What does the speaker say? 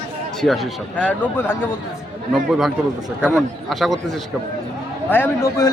86 87। হ্যাঁ, 90 ভাঙে বলতেছি। 90 ভাঙতে বলতেছে। কেমন আশা করতেছিস কেমন? ভাই, আমি 90 হলে।